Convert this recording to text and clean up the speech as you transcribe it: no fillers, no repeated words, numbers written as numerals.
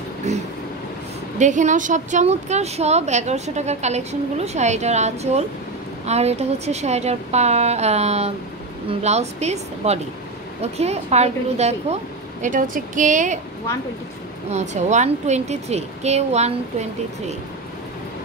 দেখে নাও সব চমৎকার সব 1100 টাকার কালেকশনগুলো। শাড়িটার আঁচল, আর এটা হচ্ছে শাড়িটার blouse piece, body. ওকে, পাড়গুলো দেখো। এটা হচ্ছে কে 123। আচ্ছা, 123, K123।